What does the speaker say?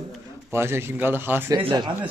Başka kim kaldı? Hasretler. Neyse anne.